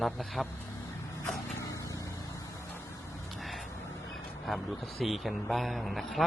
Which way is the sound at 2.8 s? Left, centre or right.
Left.